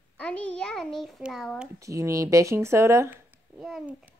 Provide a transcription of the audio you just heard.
I need flour. Do you need baking soda? Yeah.